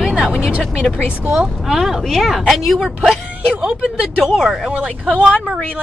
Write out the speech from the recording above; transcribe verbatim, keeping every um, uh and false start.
Doing that when you took me to preschool. Oh, yeah. And you were put, you opened the door and were like, go on, Marie.